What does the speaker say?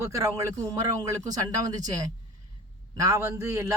Abu Bakr அவங்களுக்கும் Umar அவங்களுக்கும் சண்டை வந்துச்சே. நான் வந்து எல்லா